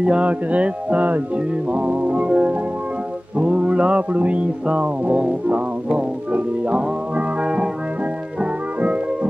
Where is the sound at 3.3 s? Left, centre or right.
Right.